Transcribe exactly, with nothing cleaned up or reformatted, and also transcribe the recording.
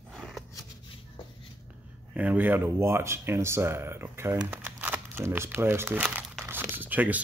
And we have the watch inside, okay? It's in this plastic. Let's check it.